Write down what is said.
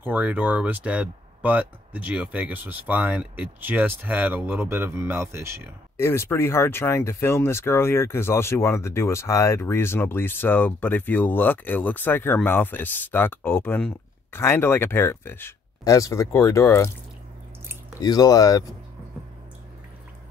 Corydora was dead, but the Geophagus was fine. It just had a little bit of a mouth issue. It was pretty hard trying to film this girl here because all she wanted to do was hide, reasonably so. But if you look, it looks like her mouth is stuck open, kind of like a parrotfish. As for the Corydora, he's alive.